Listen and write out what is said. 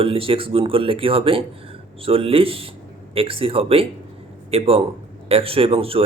40x গুণ করলে কি হবে? 40xই হবে এবং 100 এবং